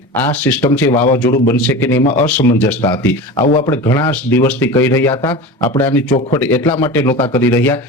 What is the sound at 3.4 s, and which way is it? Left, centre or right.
Speech, left.